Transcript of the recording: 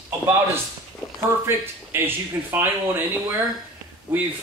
About as perfect as you can find one anywhere. We've